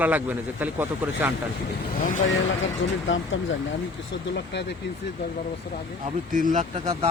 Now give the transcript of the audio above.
লাগবে না যে তাহলে কত করে সে আনটান কিনে। এখন ভাই এলাকার জমির দাম তো আমি জানি না। আমি 14 লাখ টাকা দিয়ে কিনছি 10-12 বছর আগে। আপনি 3 লাখ টাকা দাম।